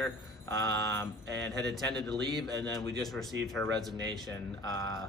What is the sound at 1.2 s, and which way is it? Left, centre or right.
Speech, right.